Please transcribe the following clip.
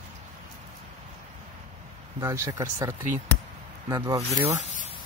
Дальше Корсар 3 на два взрыва.